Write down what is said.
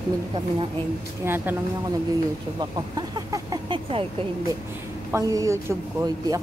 Bili kami ng egg. Tinatanong niya kung nag-YouTube ako. Sabi ko hindi. Pang YouTube ko, hindi ako.